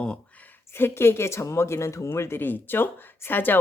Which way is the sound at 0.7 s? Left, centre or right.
Left.